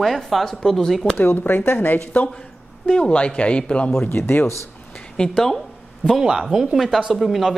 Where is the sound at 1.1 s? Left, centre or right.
Left.